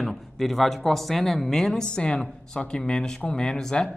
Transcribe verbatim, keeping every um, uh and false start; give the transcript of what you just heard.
Derivada de cosseno é menos seno, só que menos com menos é